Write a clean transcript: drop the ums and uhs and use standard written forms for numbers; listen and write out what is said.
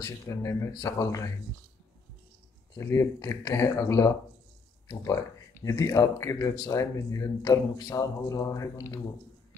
करने में सफल रहेंगे। चलिए अब देखते हैं अगला उपाय। यदि आपके व्यवसाय में निरंतर नुकसान हो रहा है बंधुओं,